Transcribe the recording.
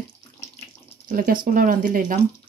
তাহলে গ্যাস পোলাও রান্ধি লইলাম।